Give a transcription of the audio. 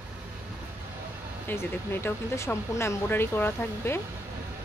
এই যে দেখুন, এটাও কিন্তু সম্পূর্ণ এমব্রয়ডারি করা থাকবে।